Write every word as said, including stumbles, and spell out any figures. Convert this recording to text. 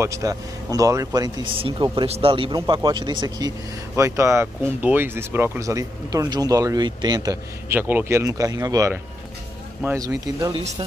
Tá? um dólar e quarenta e cinco é o preço da libra. Um pacote desse aqui vai estar com dois desses brócolis ali, em torno de um dólar e oitenta. Já coloquei ali no carrinho agora. Mais um item da lista.